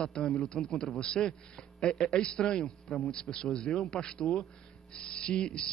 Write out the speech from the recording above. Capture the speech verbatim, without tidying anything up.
Tatame lutando contra você, é, é, é estranho para muitas pessoas ver um pastor se,